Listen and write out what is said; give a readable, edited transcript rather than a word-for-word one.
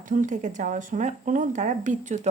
মাধ্যম থেকে যাওয়ার সময় অণুর দ্বারা বিচ্যুত।